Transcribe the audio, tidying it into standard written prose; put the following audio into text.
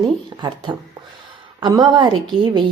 అర్థం. అమ్మవారికి 1000